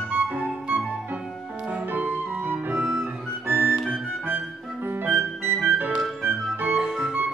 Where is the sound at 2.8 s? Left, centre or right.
Centre.